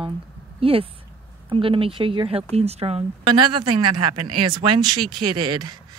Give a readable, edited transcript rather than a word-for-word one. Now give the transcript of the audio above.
Yes, I'm gonna make sure you're healthy and strong. Another thing that happened is when she kidded,